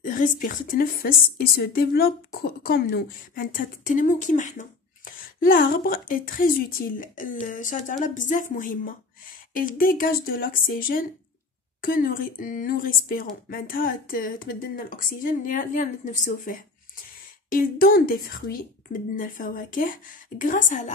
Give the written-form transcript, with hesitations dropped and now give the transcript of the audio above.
Respire تتنفس et se développe comme nous، معناتها تنمو كيما حنا. L'arbre est très utile، الشجرة بزاف مهمة. Il dégage de l'oxygène que nous respirons، معناتها تمدلنا الأكسجين اللي نتنفسو فيه. Il donne des fruits، تمدلنا الفواكه grâce à.